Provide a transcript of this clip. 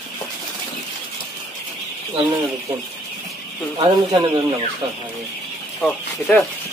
আপনি দেখছেন। আজ আমি চ্যানেল নমস্কার। Oh, kita.